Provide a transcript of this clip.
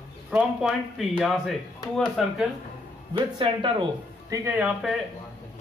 From point P, यहाँ से to a circle with centre O, ठीक है, यहाँ पे।